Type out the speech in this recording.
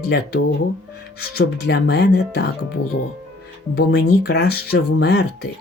Для того, щоб для мене так було, бо мені краще вмерти,